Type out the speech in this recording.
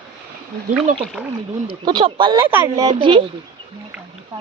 धुवू नको तू, मी धुवून देते. तू चप्पल नाही काढली आजी?